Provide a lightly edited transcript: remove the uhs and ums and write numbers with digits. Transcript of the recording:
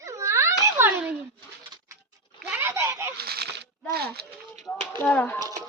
আমি বড়। দাঁড়া দাঁড়া।